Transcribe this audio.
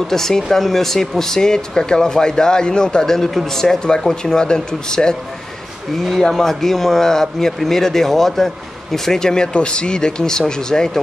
Luta sem estar no meu 100%, com aquela vaidade, não, tá dando tudo certo, vai continuar dando tudo certo. E amarguei minha primeira derrota em frente à minha torcida aqui em São José, então.